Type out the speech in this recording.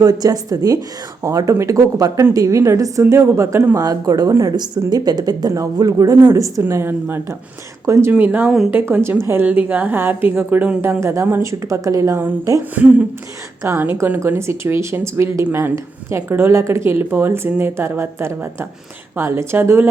వచ్చేస్తుంది ఆటోమేటిక్గా. ఒక పక్కన టీవీ నడుస్తుంది, ఒక పక్కన మా గొడవ నడుస్తుంది, పెద్ద పెద్ద నవ్వులు కూడా నడుస్తున్నాయి అన్నమాట. కొంచెం ఇలా ఉంటే కొంచెం హెల్తీగా హ్యాపీగా కూడా ఉంటాం కదా మన చుట్టుపక్కల ఇలా ఉంటే. కానీ కొన్ని కొన్ని situations will demand, ఎక్కడోళ్ళు అక్కడికి వెళ్ళిపోవాల్సిందే. తర్వాత తర్వాత వాళ్ళ చదువులు.